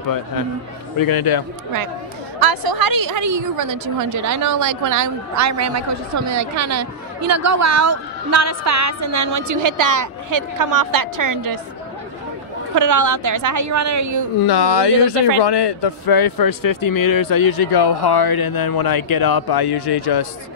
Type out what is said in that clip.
But what are you going to do? Right. So how do you run the 200? I know, like, when I ran, my coaches told me, like, kind of, you know, go out, not as fast, and then once you come off that turn, just put it all out there. Is that how you run it, or you? No, I usually run it the very first 50 meters. I usually go hard, and then when I get up, I usually just